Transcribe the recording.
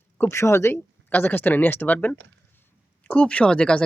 খুব সহজেই কাজাখস্তানে নিয়ে আসতে পারবেন, খুব সহজে।